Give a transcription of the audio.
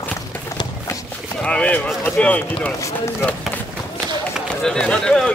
Ah, wewe watu wengine.